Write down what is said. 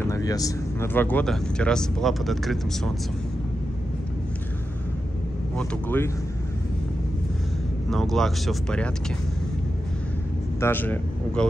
Навес. На 2 года терраса была под открытым солнцем. Вот углы. На углах все в порядке. Даже угол.